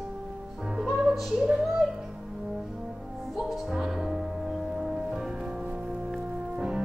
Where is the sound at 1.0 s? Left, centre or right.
Centre.